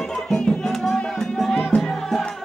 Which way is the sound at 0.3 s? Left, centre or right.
Centre.